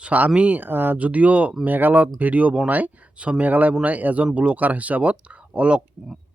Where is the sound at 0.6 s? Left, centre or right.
Right.